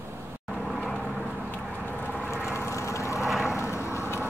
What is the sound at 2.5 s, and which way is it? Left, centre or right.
Vehicle, left.